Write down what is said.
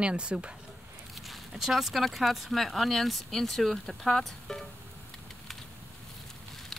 Onion soup. I'm just gonna cut my onions into the pot.